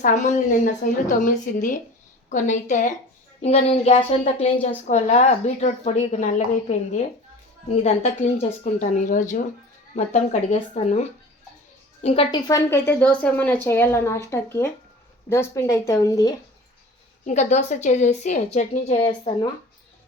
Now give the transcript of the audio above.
సామాన్లు నిన్న శైలు తోమేసింది కొన్ని అయితే. ఇంకా నేను గ్యాస్ అంతా క్లీన్ చేసుకోవాలా. బీట్రూట్ పొడి నల్లగైపోయింది, ఇదంతా క్లీన్ చేసుకుంటాను ఈరోజు, మొత్తం కడిగేస్తాను. ఇంకా టిఫిన్కి అయితే దోశ ఏమైనా చేయాలా నాష్టాకి. దోశ పిండి అయితే ఉంది. ఇంకా దోశ చేసేసి చట్నీ చేసేస్తాను.